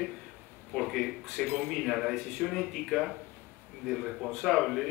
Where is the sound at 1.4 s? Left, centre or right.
Left.